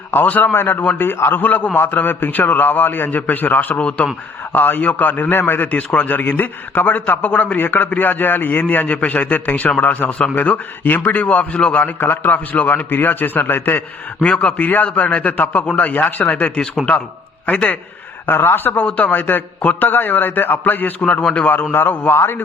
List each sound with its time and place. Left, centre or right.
0.1 s a man's voice: left
1.4 s a man's voice: left
3.8 s a man's voice: left
4.5 s a man's voice: left
10.3 s a man's voice: left
14.2 s a man's voice: left
18.3 s speech: left
18.8 s a man's voice: left
21.0 s a man's voice: left
21.8 s a man's voice: left